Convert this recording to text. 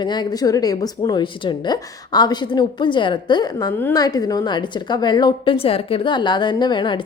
ഞാൻ ഏകദേശം 1 table spoon ഒഴിച്ചിട്ടുണ്ട്. ആവശ്യത്തിന് ഉപ്പും ചേർത്ത് നന്നായിട്ട് ഇതിനൊന്ന് അടിച്ചെടുക്കുക. വെള്ളം ഒട്ടും ചേർക്കരുത്, അല്ലാതെ തന്നെ വേണം.